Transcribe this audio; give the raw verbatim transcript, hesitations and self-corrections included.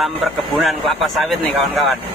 Perkebunan kelapa sawit nih kawan-kawan.